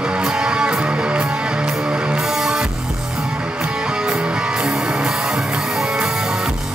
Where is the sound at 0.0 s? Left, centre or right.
Centre.